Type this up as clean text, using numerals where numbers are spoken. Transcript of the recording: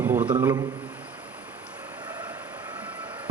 പ്രവർത്തനങ്ങളും.